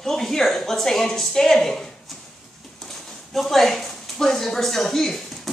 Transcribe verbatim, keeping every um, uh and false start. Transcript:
He'll be here. Let's say Andrew's standing. He'll play, play his inverse De La Rive.